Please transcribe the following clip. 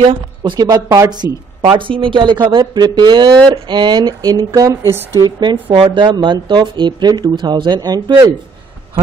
उसके बाद पार्ट सी में क्या लिखा हुआ है, prepare an income statement for the month of April 2012।